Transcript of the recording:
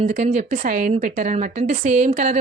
అందుకని చెప్పి సైడ్ పెట్టారనమాట. అంటే సేమ్ కలర్.